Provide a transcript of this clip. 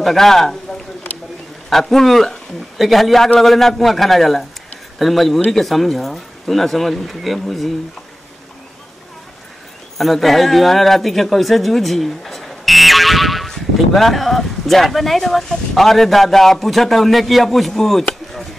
का आ कुल एक हाली आग लगले ना कुआं खाना जाला। तनी मजबूरी के समझ, तू ना समझ तो के बुझी? आ ना तो है दीवाना राती के कैसे जूझी। ठीक बा? जा। चाय बनाई रवा खातिर। अरे दादा, पूछा तो उन्ने किया, पूछ पूछ।